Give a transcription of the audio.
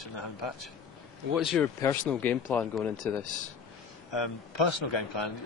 In the home patch. What is your personal game plan going into this? Personal game plan.